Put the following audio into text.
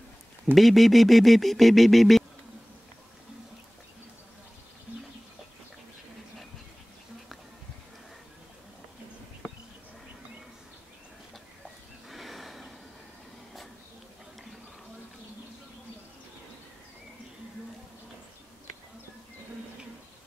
Bi, bi, bi.